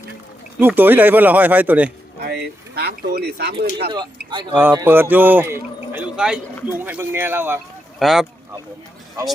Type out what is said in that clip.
ลูกตัวที่ใดเพิ่นละห้อยไฟตัวนี้ ไอ้สามตัวนี่30,000ครับ เปิดอยู่ ให้ลูกชายจูงให้เบิ่งแน่แล้วอ่ะ ครับ ครับผม